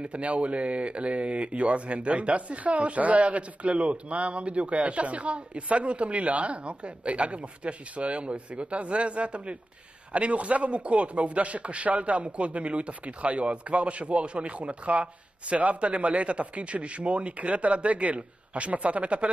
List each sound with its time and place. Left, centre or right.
0.0 s speech: right